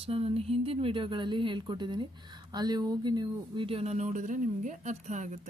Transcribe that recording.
ನಾನು ಹಿಂದಿನ ವಿಡಿಯೋಗಳಲ್ಲಿ ಹೇಳ್ಕೊಟ್ಟಿದ್ದೀನಿ. ಅಲ್ಲಿ ಹೋಗಿ ನೀವು ವಿಡಿಯೋನ ನೋಡಿದ್ರೆ ನಿಮಗೆ ಅರ್ಥ ಆಗುತ್ತೆ.